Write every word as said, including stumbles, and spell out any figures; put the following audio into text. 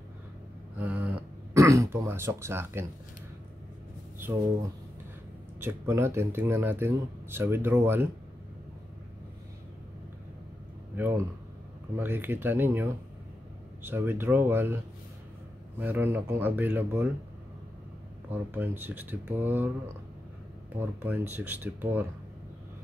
uh, pumasok sa akin. So check po natin, tingnan natin sa withdrawal. Yun. Kung makikita ninyo sa withdrawal, meron akong available four point six four, four point six four.